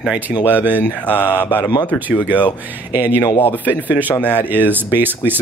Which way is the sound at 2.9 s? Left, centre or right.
Right.